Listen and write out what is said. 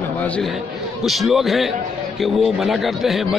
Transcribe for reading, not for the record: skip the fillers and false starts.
हम हाजिर हैं। कुछ लोग हैं कि वो मना करते हैं।